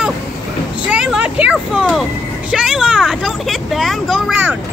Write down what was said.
Shayla, careful! Shayla, don't hit them. Go around.